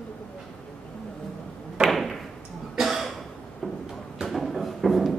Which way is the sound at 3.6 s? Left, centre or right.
Left.